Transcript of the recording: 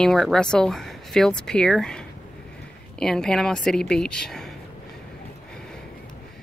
We're at Russell Fields Pier in Panama City Beach.